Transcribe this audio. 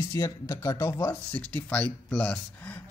This year the cutoff was 65 plus.